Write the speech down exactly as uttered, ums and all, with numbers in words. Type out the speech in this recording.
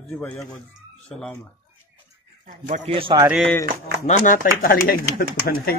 जी भैया को सलाम है। बाकी ये सारे ना ना ताई ताली की जरूरत नहीं।